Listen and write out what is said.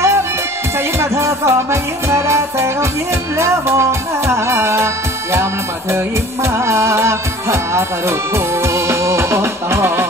มจะยิ้มมาเธอก็ไม่ยิ้มมาได้แต่ก็ยิ้มแล้วมองหน้า ยามละเมื่อเธอยิ้มมา ถ้ากระโดดโห ต่อ